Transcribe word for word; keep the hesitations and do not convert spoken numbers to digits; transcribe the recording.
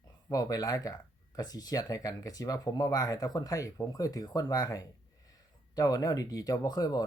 เว้าไปหลายก็ก็สิเครียดให้กันก็สิว่าผมมาว่าให้แต่คนไทย ผมเคยถือคนว่าให้ เจ้าแนวดีๆ เจ้าบ่เคยเว้า